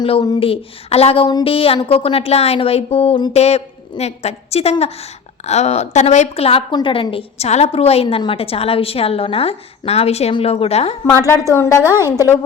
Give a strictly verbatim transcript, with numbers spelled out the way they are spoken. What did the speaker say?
ఉండి అలాగా ఉండి అనుకోకున్నట్లు ఆయన వైపు ఉంటే ఖచ్చితంగా తన వైపుకి లాక్కుంటాడండి. చాలా ప్రూవ్ అయిందనమాట చాలా విషయాల్లోన, నా విషయంలో కూడా. మాట్లాడుతూ ఉండగా ఇంతలోపు.